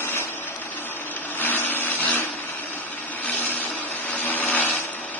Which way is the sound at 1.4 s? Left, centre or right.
Left.